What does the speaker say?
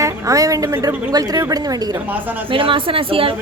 அமைய வேண்டும் என்றும் உங்கள் திருவிபடிந்து வேண்டுகிறோம். மேலும் ஆசனாசியால்.